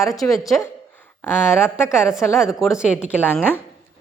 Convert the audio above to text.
அரைச்சி வச்ச ரத்த கரைசலை அது கூட சேர்த்திக்கலாங்க.